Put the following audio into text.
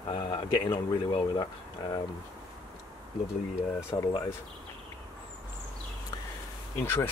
I'm getting on really well with that. Lovely saddle that is.